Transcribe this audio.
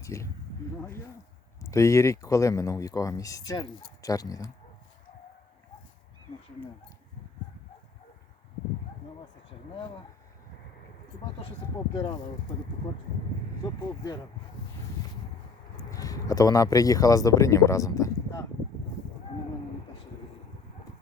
Тілі. Ну, а я. То її рік коли минув, якого місяця? Червень. Червні, так? Ну, чернева. Ну, Вася чернева. Хіба то, що це пообдирала, от коли покорчила. Все пообдирало. А то вона приїхала з Добринем разом, так? Так. Вона в мене не перша рік.